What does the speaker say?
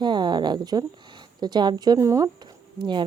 আর একজন, তো চারজন মোট। আর।